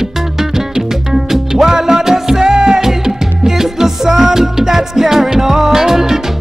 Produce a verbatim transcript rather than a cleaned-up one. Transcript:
While others say it's the sun that's carrying on.